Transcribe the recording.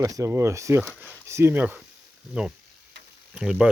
В всіх сім'ях, ну,